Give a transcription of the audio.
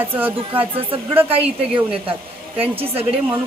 दुःखाचं सगळं काही इथे घेऊन येतात. त्यांची सगळे.